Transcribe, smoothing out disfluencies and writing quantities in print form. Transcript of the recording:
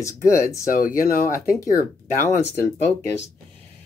Good. So, you know, I think you're balanced and focused.